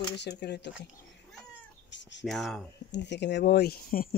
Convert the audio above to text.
Puede ser que le toque. Miau. Dice que me voy.